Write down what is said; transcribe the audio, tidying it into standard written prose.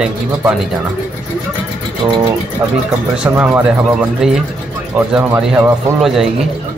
टैंकी में पानी जाना। तो अभी कंप्रेसर में हमारे हवा बन रही है और जब हमारी हवा फुल हो जाएगी।